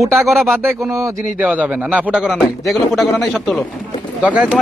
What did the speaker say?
ফুটা করা বাদ দেয় কোনো জিনিস দেওয়া যাবে না। না, ফুটা করা নাই, যেগুলো ফুটা করা নাই সব তোলো। দরকার তোমার।